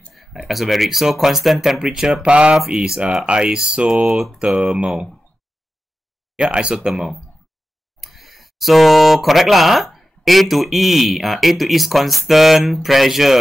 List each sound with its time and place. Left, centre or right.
0.1 s speech: centre
2.2 s a sound: right
2.7 s speech: centre
3.3 s speech: centre
4.6 s speech: centre
6.3 s speech: centre
6.9 s speech: centre